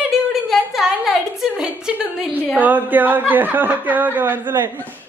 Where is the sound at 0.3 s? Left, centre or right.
Centre.